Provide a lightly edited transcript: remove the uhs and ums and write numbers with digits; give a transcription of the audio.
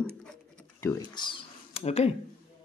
2x. Okay.